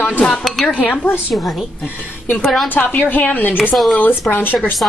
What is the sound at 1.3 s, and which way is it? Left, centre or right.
Music, centre.